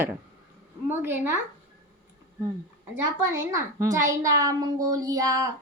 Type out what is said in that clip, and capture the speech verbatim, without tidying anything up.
मग आहे ना, हं. जपान आहे ना, हम्म. China, Mongolia.